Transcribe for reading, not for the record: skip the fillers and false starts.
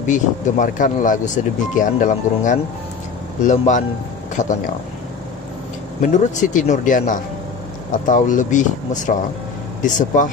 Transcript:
Lebih gemarkan lagu sedemikian dalam kurungan Leman, katanya. Menurut Siti Nordiana atau lebih mesra disebah.